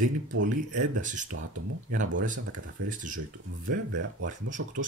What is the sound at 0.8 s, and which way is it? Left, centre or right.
Speech, right.